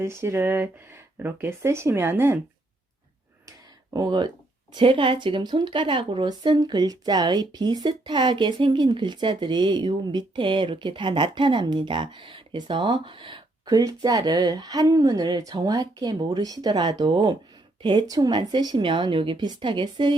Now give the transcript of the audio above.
글씨를 이렇게 쓰시면은 제가 지금 손가락으로 쓴 글자의 비슷하게 생긴 글자들이 요 밑에 이렇게 다 나타납니다. 그래서 글자를 한문을 정확히 모르시더라도 대충만 쓰시면 여기 비슷하게.